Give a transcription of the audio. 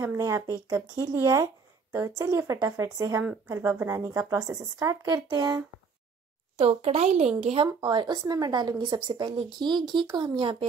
हमने यहाँ पे 1 कप घी लिया है। तो चलिए फटाफट से हम हलवा बनाने का प्रोसेस स्टार्ट करते हैं। तो कढ़ाई लेंगे हम और उसमें मैं डालूंगी सबसे पहले घी। घी को हम यहाँ पे